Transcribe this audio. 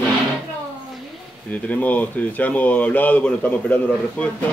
Tenemos, ya hemos hablado, bueno, estamos esperando la respuesta.